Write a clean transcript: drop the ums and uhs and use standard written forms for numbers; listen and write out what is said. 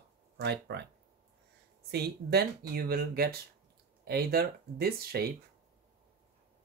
Right prime. See, then you will get either this shape.